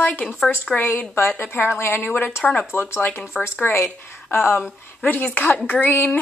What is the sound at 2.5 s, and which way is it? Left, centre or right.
Speech, left.